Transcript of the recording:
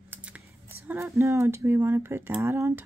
So I don't know, do we want to put that on top?